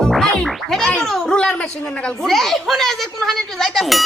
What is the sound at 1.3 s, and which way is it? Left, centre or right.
Speech, centre.